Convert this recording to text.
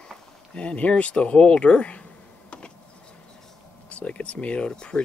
And here's the holder. Looks like it's made out of pretty